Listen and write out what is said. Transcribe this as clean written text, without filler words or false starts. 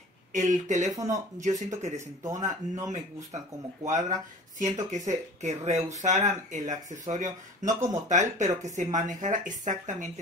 El teléfono yo siento que desentona, no me gusta como cuadra. Siento que reusaran el accesorio, no como tal, pero que se manejara exactamente.